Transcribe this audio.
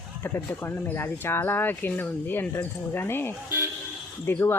అంత పెద్ద కొండ మీద. అది చాలా కింద ఉంది. ఎంట్రన్స్ అవగానే దిగువ.